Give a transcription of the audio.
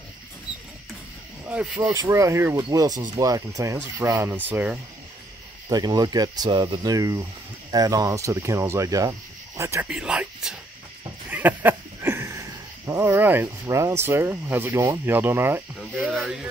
All right, folks, we're out here with Wilson's Black and Tans, Ryan and Sarah, taking a look at the new add-ons to the kennels I got. Let there be light. All right, Ryan, Sarah, how's it going? Y'all doing all right? Doing good. How are you?